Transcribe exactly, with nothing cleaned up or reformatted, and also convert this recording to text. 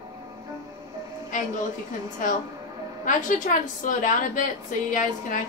Angle, if you couldn't tell. I'm actually trying to slow down a bit so you guys can actually